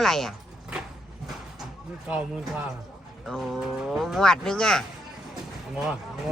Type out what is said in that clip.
ไหร่อ่ะ 90,000 กว่า โอ้งวดนึงอ่ะ งอ